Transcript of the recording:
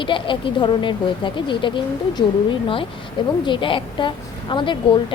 এটা একই ধরনের হয়ে থাকে, যেটা কিন্তু জরুরি নয় এবং যেটা একটা আমাদের গোলটা।